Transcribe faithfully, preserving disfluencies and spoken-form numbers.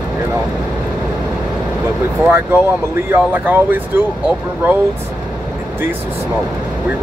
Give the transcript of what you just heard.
You know. But before I go, I'm gonna leave y'all like I always do. Open roads and diesel smoke. We